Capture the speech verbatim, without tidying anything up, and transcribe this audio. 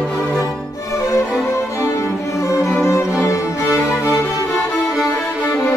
(no speech)